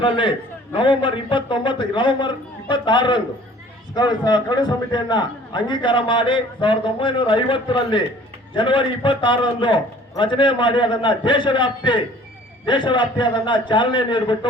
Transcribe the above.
November 29, November 26ರಂದು curd ಸಮಿತಿಯನ್ನ ಅಂಗೀಕಾರ ಮಾಡಿ 1950ರಲ್ಲಿ ಜನವರಿ 26ರಂದು ರಚನೆ ಮಾಡಿ ಅದನ್ನ ದೇಶವ್ಯಾಪ್ತಿ ಅದನ್ನ ಚಾಲನೆ ನೀಡಿಬಿಟ್ಟು.